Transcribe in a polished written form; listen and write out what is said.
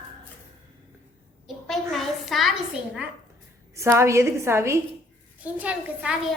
இப்போ நான் சாவி செய்வேன். சாவி எதுக்கு சாவி? சின்சானுக்கு சாவி.